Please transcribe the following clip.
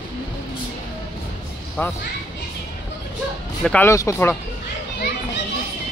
हाँ निकालो उसको थोड़ा।